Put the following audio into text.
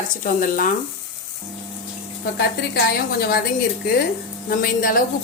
அரைச்சிட்டு வந்துடலாம். இப்போ கத்திரிக்காயும் கொஞ்சம் வதங்கியிருக்கு. நம்ம இந்த அளவுக்கு.